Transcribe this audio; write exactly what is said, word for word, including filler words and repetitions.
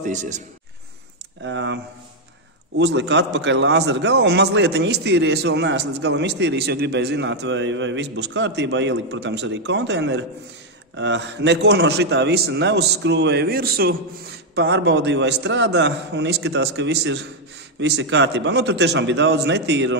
Skatīsies. Uh, uzliku atpakaļ lāzera galvu, mazlietiņ iztīrījies, vēl neesmu līdz galam iztīrījis, jo gribēju zināt, vai, vai viss būs kārtībā. Ieliku, protams, arī konteineri. Uh, neko no šitā visa neuzskrūvēju virsū, pārbaudīju, vai strādā, un izskatās, ka viss ir, viss ir kārtībā. Nu, tur tiešām bija daudz netīrumu.